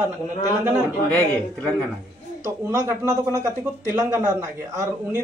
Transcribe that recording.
ᱨᱮᱱᱟᱜ ᱠᱟᱱᱟ? ᱛᱮᱞᱮᱝᱜᱟᱱᱟ ᱨᱮᱜᱮ? ᱚᱸᱰᱮ ᱜᱮ, ᱛᱮᱞᱮᱝᱜᱟᱱᱟ ᱜᱮ᱾ ᱛᱚ ᱚᱱᱟ ᱜᱷᱚᱴᱱᱟ ᱫᱚ ᱠᱟᱱᱟ ᱜᱟᱛᱮ ᱠᱚ ᱛᱮᱞᱮᱝᱜᱟᱱᱟ ᱨᱮᱱᱟᱜ ᱜᱮ᱾ ᱟᱨ ᱩᱱᱤ